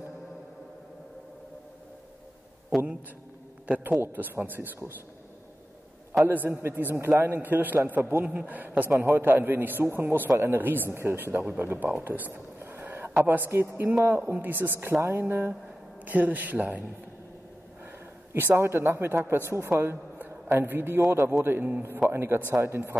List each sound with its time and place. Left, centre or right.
2.7 s a man's voice: centre
3.6 s a man's voice: right
6.2 s a man's voice: right
11.6 s a sound: right
13.2 s a man's voice: right
16.1 s a man's voice: right
18.3 s a man's voice: right
20.2 s a sound: right
21.3 s a man's voice: right
22.1 s a man's voice: right